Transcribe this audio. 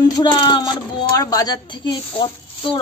বন্ধুরা, আমার বর বাজার থেকে কত